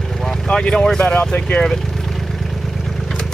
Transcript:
All right, you don't worry about it. I'll take care of it.